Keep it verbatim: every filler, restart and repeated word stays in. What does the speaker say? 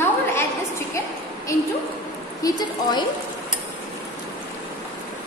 Now we'll add this chicken into heated oil.